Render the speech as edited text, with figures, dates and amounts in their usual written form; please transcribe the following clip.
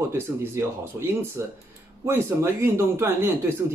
对身体是有好处。因此，为什么运动锻炼对身体？